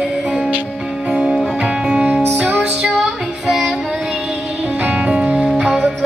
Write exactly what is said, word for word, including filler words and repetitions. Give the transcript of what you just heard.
So show me family, all the.